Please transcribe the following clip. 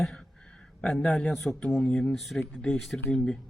Ben de alyan soktum onun yerine, sürekli değiştirdiğim bir.